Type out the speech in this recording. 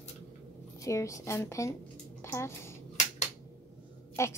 Fierce Empent Path.